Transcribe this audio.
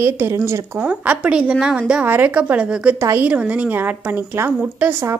தெரிஞ்சிருக்கும். அப்படி இல்லைன்னா வந்து அரை கப் அளவுக்கு தயிர் வந்து நீங்கள் ஆட் பண்ணிக்கலாம். முட்டை.